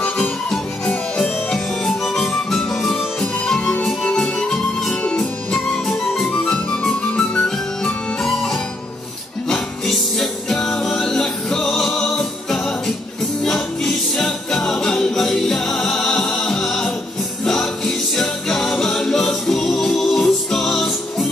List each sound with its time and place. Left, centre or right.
0.0 s music: centre